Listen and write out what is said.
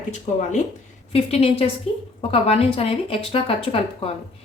తగ్గించుకోవాలి. 15 ఇంచెస్కి ఒక 1 ఇంచ్ అనేది ఎక్స్ట్రా ఖర్చు కలుపుకోవాలి.